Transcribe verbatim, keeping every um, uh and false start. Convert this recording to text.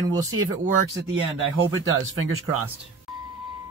And we'll see if it works at the end. I hope it does. Fingers crossed.